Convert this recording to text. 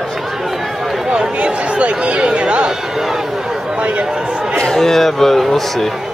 Well, he's just like eating it up. Like it's a snack. Yeah, but we'll see.